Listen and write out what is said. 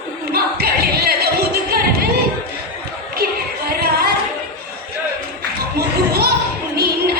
ಮಕ್ಕಳಿಲ್ಲದ ಮುದುಕರನ್ ಕೇಳುವರಾರು? ಮಗು, ನಿನ್ನ.